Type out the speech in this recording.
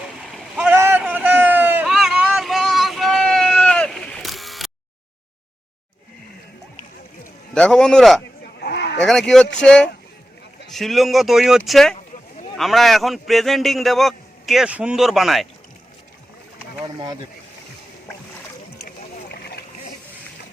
দেখো বন্ধুরা, এখানে কি হচ্ছে, শিবলিঙ্গ তৈরি হচ্ছে। আমরা এখন প্রেজেন্টিং দেব কে সুন্দর বানায়। মহাদেব।